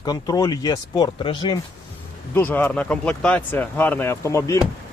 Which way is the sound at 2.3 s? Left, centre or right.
Centre.